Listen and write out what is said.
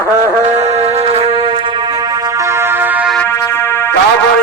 তারপরে।